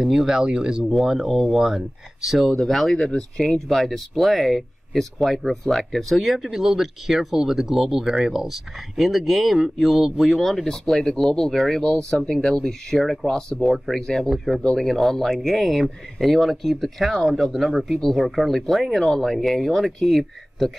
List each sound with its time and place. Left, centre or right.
0.0 s speech: centre
13.3 s speech: centre